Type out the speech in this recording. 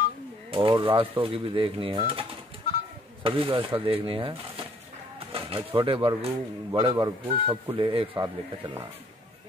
और रास्तों की भी देखनी है, सभी व्यवस्था देखनी है। छोटे वर्ग को, बड़े वर्ग को, सबको ले एक साथ लेकर चलना है।